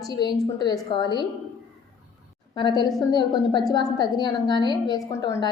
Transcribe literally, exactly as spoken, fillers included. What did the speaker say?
వేయించుకుంటూ వేసుకోవాలి. మనకు తెలుస్తుంది, అవి కొంచెం పచ్చివాసన తగ్గినాయి అనగానే వేసుకుంటూ ఉండాలి.